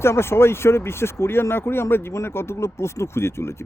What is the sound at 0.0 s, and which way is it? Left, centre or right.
Speech, left.